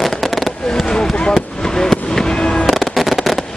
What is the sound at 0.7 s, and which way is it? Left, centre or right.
Fireworks, centre.